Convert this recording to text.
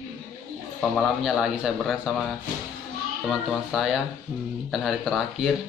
Malamnya lagi saya berenang sama teman-teman saya. Dan hari terakhir.